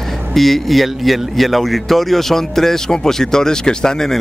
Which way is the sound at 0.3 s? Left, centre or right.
Centre.